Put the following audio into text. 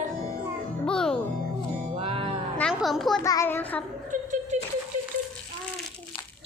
บู ว้าว นางผมพูดได้นะครับ